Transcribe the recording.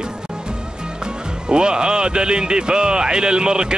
وهذا الاندفاع إلى المركز.